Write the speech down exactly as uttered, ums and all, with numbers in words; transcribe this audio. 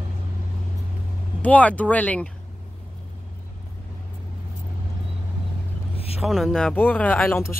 Bore drilling. Het is gewoon een uh, booreiland.